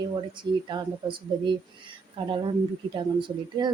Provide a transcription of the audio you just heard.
உடச்சிக்கிட்டான் அந்த பசுபதி, கடைலாம் நொறுக்கிட்டாங்கன்னு சொல்லிட்டு.